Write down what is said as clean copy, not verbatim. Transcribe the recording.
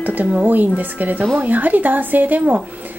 とても多いんですけれども、やはり男性でも。